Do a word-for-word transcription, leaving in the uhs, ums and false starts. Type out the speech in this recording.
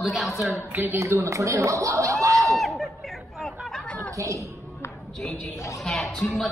Look out, sir. J J's doing a tornado. Whoa, whoa, whoa, whoa! Okay. J J has had too much.